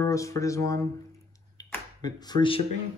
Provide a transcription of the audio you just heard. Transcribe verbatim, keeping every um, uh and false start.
Euros for this one with free shipping.